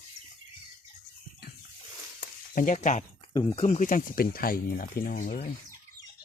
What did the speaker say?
บรรยากาศอึมครึมคือจังสิเป็นไข้นี่ล่ะพี่น้องเอ้ย